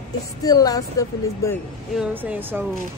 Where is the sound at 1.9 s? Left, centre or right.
Centre.